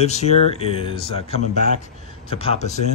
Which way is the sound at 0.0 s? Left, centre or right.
Left.